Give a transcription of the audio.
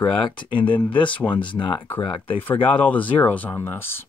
Correct, and then this one's not correct. They forgot all the zeros on this.